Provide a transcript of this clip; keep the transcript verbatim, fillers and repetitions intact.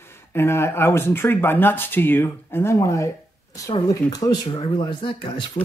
And I, I was intrigued by Nuts to You. And then when I started looking closer, I realized that guy's flipping.